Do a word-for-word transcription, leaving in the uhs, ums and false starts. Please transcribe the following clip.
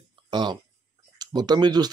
మొత్తం మీద చూస్తే.